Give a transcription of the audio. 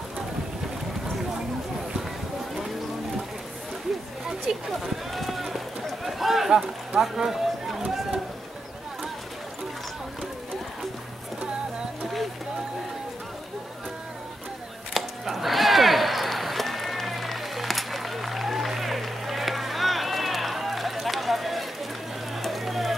あ、バック。